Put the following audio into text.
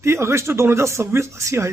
ती ऑगस्ट 2026 अशी आहे.